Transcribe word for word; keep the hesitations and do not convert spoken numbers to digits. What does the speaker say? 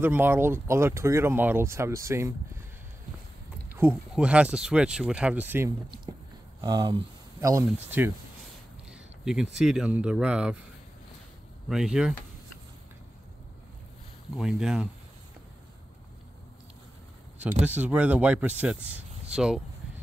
Other models, other Toyota models have the same, who, who has the switch would have the same um, elements too. You can see it on the RAV right here, going down. So this is where the wiper sits. So.